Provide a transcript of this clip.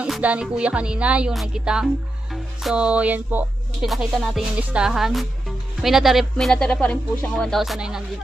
Isda ni Kuya kanina, yung nagkitang. So, yan po. Pinakita natin yung listahan. May natira pa rin po siyang 1,900.